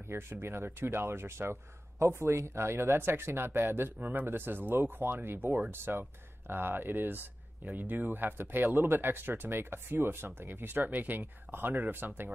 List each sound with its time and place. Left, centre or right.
0.1 s speech: right